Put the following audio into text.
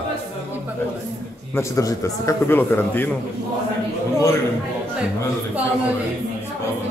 Znači, držite se. Kako je bilo u karantinu? Odmorili, gledali filmove, spavali.